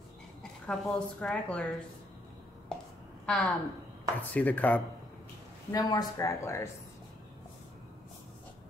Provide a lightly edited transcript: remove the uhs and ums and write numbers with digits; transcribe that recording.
A couple of scragglers. Let's see the cup. No more scragglers.